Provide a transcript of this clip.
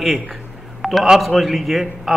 1। तो आप समझ लीजिए।